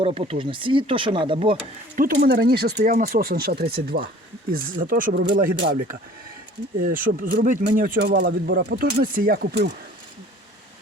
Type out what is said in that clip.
Потужності. І то, що треба, бо тут у мене раніше стояв насос НШ-32, за те, щоб робила гідравліка. Щоб зробити мені оцього вала відбору потужності, я купив.